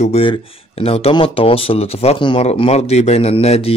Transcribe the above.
الجبير أنه تم التوصل لاتفاق مرضي بين النادي.